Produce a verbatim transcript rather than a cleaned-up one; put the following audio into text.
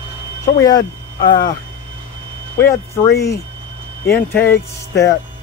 So we had, uh, we had three intakes that